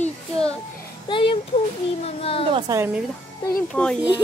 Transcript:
Está bien puffy, mamá. ¿Dónde vas a ver, mi vida? Está bien puffy.